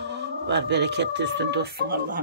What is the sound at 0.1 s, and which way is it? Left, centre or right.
Speech, right.